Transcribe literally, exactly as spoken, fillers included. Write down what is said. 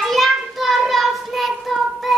A jak dorosnę, to